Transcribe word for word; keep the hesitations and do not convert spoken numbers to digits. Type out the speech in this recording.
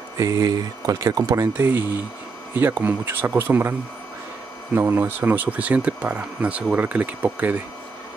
eh, cualquier componente y, y ya, como muchos acostumbran, no, no, eso no es suficiente para asegurar que el equipo quede.